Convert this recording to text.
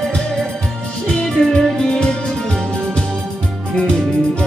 시들기.